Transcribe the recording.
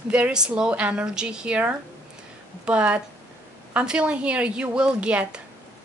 Very slow energy here, but I'm feeling here you will get